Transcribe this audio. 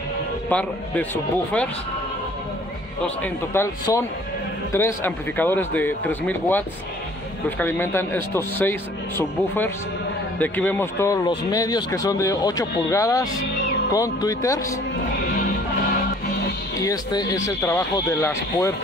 Par de subwoofers. Entonces, en total son 3 amplificadores de 3000 watts los que alimentan estos 6 subwoofers. Y aquí vemos todos los medios que son de 8 pulgadas con tweeters. Y este es el trabajo de las puertas.